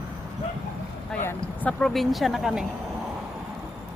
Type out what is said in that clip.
Ayan, sa probinsya na kami.